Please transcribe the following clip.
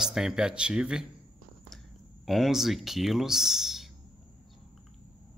Brastemp Ative, 11 quilos.